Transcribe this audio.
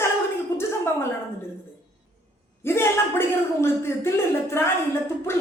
அளவுக்கு நீங்கள் குற்ற சம்பவங்கள் நடந்துட்டு இருக்குது. இதையெல்லாம் பிடிக்கிறதுக்கு உங்களுக்கு தில்லு இல்லை, திராணி இல்லை, துப்பு.